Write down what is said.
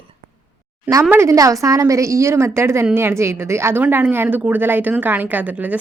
നമ്മളിതിന്റെ അവസാനം വരെ ഈ ഒരു മെത്തേഡ് തന്നെയാണ് ചെയ്യുന്നത്. അതുകൊണ്ടാണ് ഞാനിത് കൂടുതലായിട്ടൊന്നും കാണിക്കാത്തിട്ടുള്ളത്.